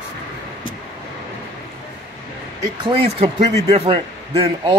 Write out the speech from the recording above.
It cleans completely different than all